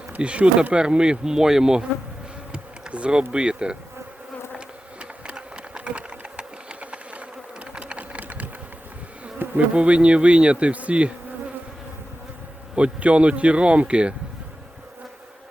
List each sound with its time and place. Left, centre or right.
0.2 s insect: right
4.5 s sewing machine: right
9.4 s bee: right
9.7 s speech: right
12.7 s speech: right